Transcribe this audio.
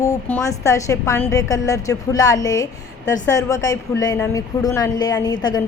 खूप मस्त असे पांढरे कलरचे फुलं आले. तर सर्व काही फुलं आहे ना मी खुडून आणले आणि इथं.